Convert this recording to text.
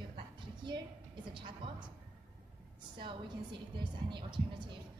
Like click here, it's a chatbot. So we can see if there's any alternative.